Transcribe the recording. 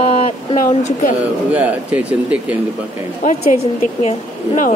Noun juga? Enggak, gigantic yang dipakai. Oh, giganticnya. Noun.